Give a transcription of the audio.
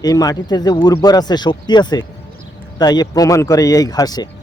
এই মাটিতে যে উর্বর আছে, শক্তি আছে, তাই এ প্রমাণ করে এই ঘাসে।